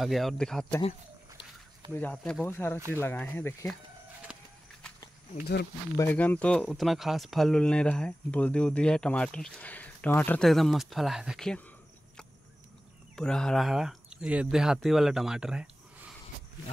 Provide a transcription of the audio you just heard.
आगे और दिखाते हैं, भी जाते हैं, बहुत सारा चीज़ लगाए हैं। देखिए उधर बैगन तो उतना खास फल उल नहीं रहा है, बुल्दी उल्दी है। टमाटर तो एकदम मस्त फला है, देखिए पूरा हरा हरा, ये देहाती वाला टमाटर है।